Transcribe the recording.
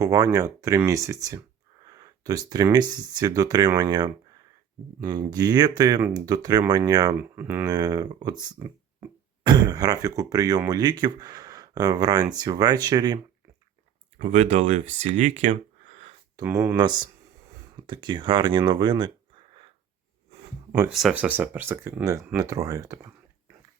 Лікування 3 місяці. Тобто 3 місяці дотримання дієти, дотримання графіку прийому ліків вранці, ввечері. Видали всі ліки. Тому у нас такі гарні новини. Ой, все, все, все, персики, не трогаю тебе.